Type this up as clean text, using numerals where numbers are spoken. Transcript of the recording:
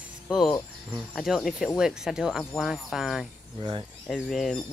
But I don't know if it works. I don't have Wi-Fi. Right. Or